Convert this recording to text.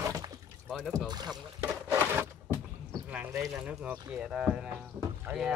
Bơi nước ngược không đó. Lần đi là nước ngược về rồi nè. Phải.